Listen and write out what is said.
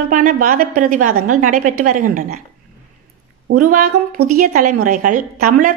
தொடர்பான வாத பிரதிவாதங்கள் நடைபெற்று வருகின்றன. உருவாகும் புதிய தலைமுறைகள் தமிழர்.